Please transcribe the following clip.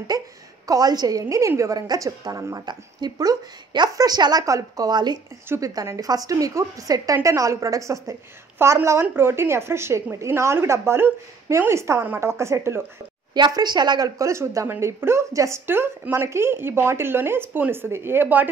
అంటే కాల్ చేయండి, నేను వివరంగా చెప్తానమాట. ఇప్పుడు ఎఫ్రెష్ ఎలా కలుపుకోవాలి చూపిస్తానండి. ఫస్ట్ మీకు సెట్ అంటే 4 ప్రొడక్ట్స్ వస్తాయి. Formula 1, protein, afresh, shake mate, ఈ 4 డబ్బాలు మేము ఇస్తామన్నమాట ఒక్క సెట్లో. ఎఫ్రెష్ ఎలా కలుపుకోవాలో చూద్దామండి. ఇప్పుడు జస్ట్ మనకి ఈ బాటిల్లోనే స్పూన్ ఇస్తుంది. ఏ బాటిల్